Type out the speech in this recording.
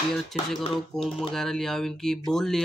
Care अच्छे से करो, कोम वगैरह ले आओ, इनकी बॉल ले।